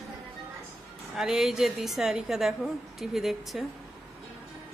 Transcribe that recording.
আর এই যে দিশা আরিকা দেখো টিভি দেখছে।